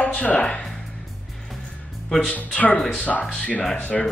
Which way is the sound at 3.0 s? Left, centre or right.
Left.